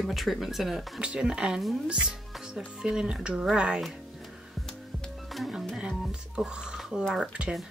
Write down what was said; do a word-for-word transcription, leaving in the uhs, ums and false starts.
My treatments in it. I'm just doing the ends because they're feeling dry. Right on the ends. Ugh, Laraptin.